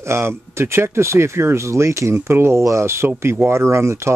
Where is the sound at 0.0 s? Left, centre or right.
Right.